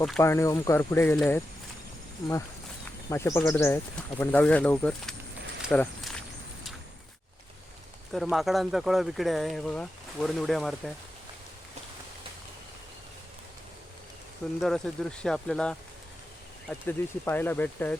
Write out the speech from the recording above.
पप्पा आणि ओमकार पुढे गेले आहेत, मासे पकडत आहेत. आपण जाऊया लवकर, चला. तर माकडांचा कळप इकडे आहे, हे बघा, वरून उड्या मारताय. सुंदर असे दृश्य आपल्याला आजच्या दिवशी पाहायला भेटत आहेत.